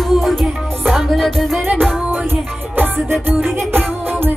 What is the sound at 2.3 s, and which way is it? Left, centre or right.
Music, right.